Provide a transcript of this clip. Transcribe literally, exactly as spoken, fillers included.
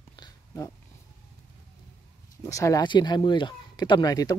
Đó. Sai lá trên hai mươi rồi. Cái tầm này thì tốc